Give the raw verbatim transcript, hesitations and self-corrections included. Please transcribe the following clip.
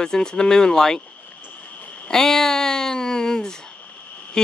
Goes into the moonlight. And